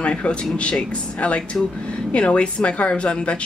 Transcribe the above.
My protein shakes. I like to, you know, waste my carbs on vegetables.